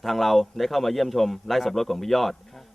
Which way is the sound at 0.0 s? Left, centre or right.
Centre.